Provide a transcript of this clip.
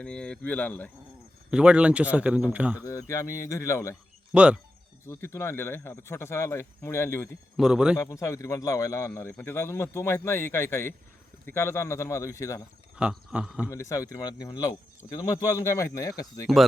आणि एक वेल आणलाय. म्हणजे वडिलांच्या सहकार्याने तुमच्या, हां. तर ते आम्ही घरी लावलाय. तो तिथून आणलेला आहे. आता छोटासा आलाय, मुळी आणली होती. बरोबर आहे. आता आपण सावित्रीबाण लावायला आणणार आहे, पण त्याचं अजून महत्व माहित नाही काय काय आहे. ते कालच अन्नाचा आणि माझा विषय झाला. हां हां हां म्हणजे सावित्रीबाणात नेऊन लावू, पण त्याचं महत्व अजून काय माहित नाही हं, कसं आहे. बरं.